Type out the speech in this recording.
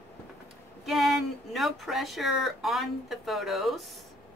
Again, no pressure on the photos.